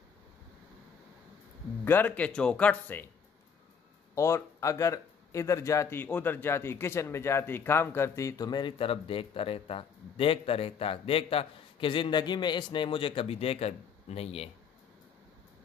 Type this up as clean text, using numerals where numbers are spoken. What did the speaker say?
घर के चौखट से। और अगर इधर जाती, उधर जाती, किचन में जाती, काम करती, तो मेरी तरफ देखता रहता, देखता रहता, देखता कि ज़िंदगी में इसने मुझे कभी देखा नहीं है।